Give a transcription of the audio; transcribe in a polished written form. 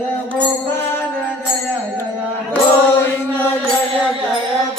Gopal Jay Jay. Govind Jay Jay.